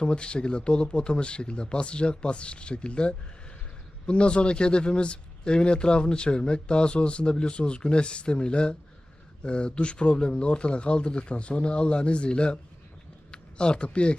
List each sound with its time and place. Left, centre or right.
0.0 s speech: left